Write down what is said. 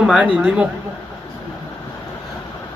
Ma·a nini mo.